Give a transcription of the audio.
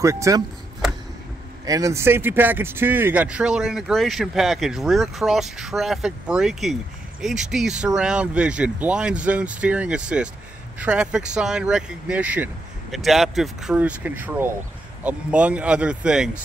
Quick, Tim. And in the safety package too, you got trailer integration package, rear cross traffic braking, HD surround vision, blind zone steering assist, traffic sign recognition, adaptive cruise control, among other things.